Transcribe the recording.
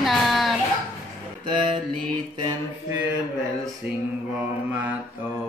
Na. Liten fugl, velsign vår mat og.